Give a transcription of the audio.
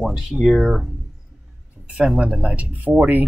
One here from Finland in 1940.